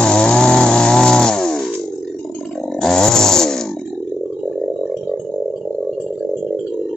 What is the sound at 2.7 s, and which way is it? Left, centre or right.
Chainsaw, centre.